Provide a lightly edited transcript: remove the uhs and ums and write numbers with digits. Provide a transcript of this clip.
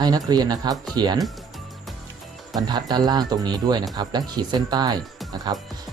ให้นักเรียนนะครับเขียน บรรทัดด้านล่างตรงนี้ด้วยนะครับ และขีดเส้นใต้นะครับ